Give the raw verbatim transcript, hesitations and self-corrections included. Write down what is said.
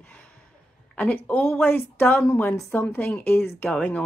And it's always done when something is going on.